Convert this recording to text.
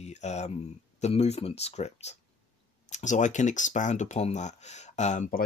the movement script. So I can expand upon that, but